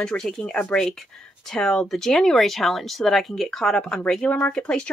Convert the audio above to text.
We're taking a break till the January challenge so that I can get caught up on regular marketplace.